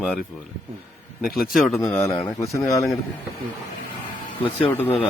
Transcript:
മാറിപ്പോലെ. പിന്നെ ക്ലച്ച് ചവിട്ടുന്ന കാലാണ്. ക്ലച്ചിന്റെ കാലം എടുത്ത് ക്ലച്ച് ചവിട്ടുന്ന.